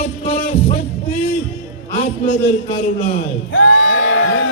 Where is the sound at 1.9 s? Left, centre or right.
Left.